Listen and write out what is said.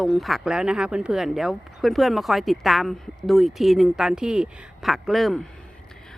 ลงผักแล้วนะคะเพื่อนๆ เดี๋ยวเพื่อนๆมาคอยติดตามดูอีกทีหนึ่งตอนที่ผักเริ่ม